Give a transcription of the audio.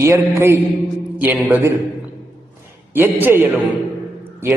இயற்கை என்பதில் எச்செயலும்.